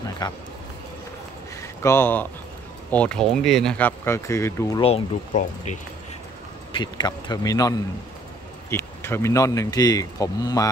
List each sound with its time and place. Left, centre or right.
0.2 s speech: centre
1.6 s speech: centre
4.8 s speech: left